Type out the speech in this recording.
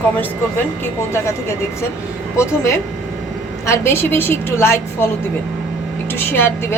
Comments করবেন কে কোন জায়গা থেকে দেখছেন প্রথমে, আর বেশি বেশি একটু লাইক ফলো দিবেন, একটু শেয়ার দিবেন।